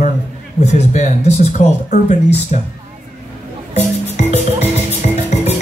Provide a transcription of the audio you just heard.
With his band. This is called Urbanista.